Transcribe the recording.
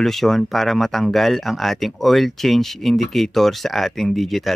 Solusyon para matanggal ang ating oil change indicator sa ating digital.